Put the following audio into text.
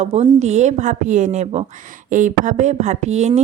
লবণ দিয়ে ভাপিয়ে নেব। এইভাবে ভাপিয়ে।